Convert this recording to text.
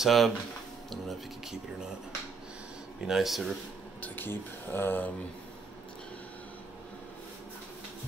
Tub. I don't know if you could keep it or not. Be nice to keep.